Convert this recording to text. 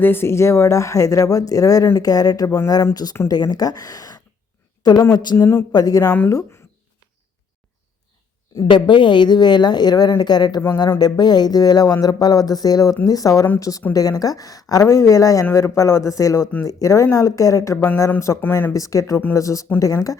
Vijayawada, Hyderabad. 22 carrot బంగారం చూసుకుంటే కనుక తులం వచ్చిందను 10 గ్రాములు 75,000. 22 క్యారెట్ బంగారం 75,100 రూపాయల వద్ద సేల్ అవుతుంది. సవరం చూసుకుంటే కనుక 60,080 రూపాయల వద్ద సేల్ అవుతుంది. 24 క్యారెట్ బంగారం సొక్కమైన బిస్కెట్ రూపంలో చూసుకుంటే కనుక.